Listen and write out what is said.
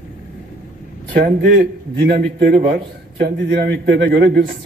Kendi dinamikleri var. Kendi dinamiklerine göre bir